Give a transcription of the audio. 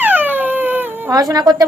পড়াশোনা করতে।